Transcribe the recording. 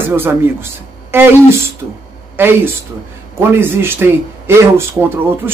Meus amigos, é isto, é isto. Quando existem erros contra outros